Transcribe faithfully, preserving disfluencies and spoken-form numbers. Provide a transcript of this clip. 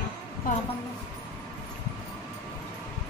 Papamma.